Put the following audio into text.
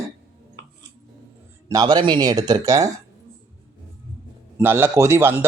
நவர மீன் எடுத்திருக்கேன். நல்லா கொதி வந்த.